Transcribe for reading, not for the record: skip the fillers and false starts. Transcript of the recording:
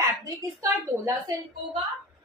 Fabric इसका डोला silk होगा।